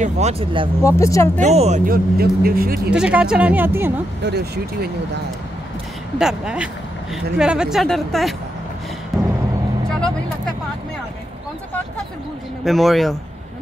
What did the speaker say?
Wanted level. वापस चलते हैं। No, they'll shoot you. तुझे कार चलानी आती है ना? No, they'll shoot you and you'll die. डर रहा है मेरा बच्चा, डरता है। चलो भाई, लगता है पार्क में आ गए। कौन सा पार्क था, फिर भूल गई मैं। Memorial.